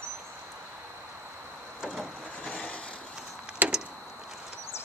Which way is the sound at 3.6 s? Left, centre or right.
Right.